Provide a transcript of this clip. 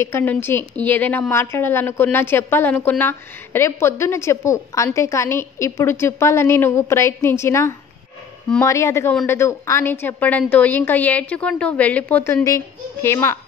ఇక్కడి నుంచి ఏదైనా మాట్లాడాలనుకున్నా చెప్పాలనుకున్నా రేపు పొద్దున్న చెప్పు, అంతేకాని ఇప్పుడు చెప్పాలని నువ్వు ప్రయత్నించినా మర్యాదగా ఉండదు అని చెప్పడంతో ఇంకా ఏడ్చుకుంటూ వెళ్ళిపోతుంది హేమ.